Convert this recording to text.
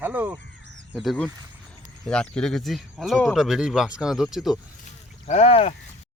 Hello. দেখুন, এই আটকে রেখেছি। হ্যালো। ছোটটা বেরিয়ে মাঝখানে ধরছি তো। হ্যাঁ।